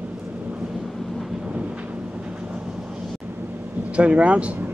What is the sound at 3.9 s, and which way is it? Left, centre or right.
Speech, right.